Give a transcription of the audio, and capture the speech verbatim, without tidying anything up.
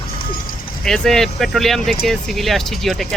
As a petroleum থেকে সিভিলে আসছি, জিওটেকে।